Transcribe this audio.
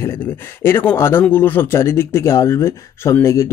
ফেলে দেবে। এরকম আধানগুলো সব চারিদিক থেকে আসবে, সব নেগেটিভ।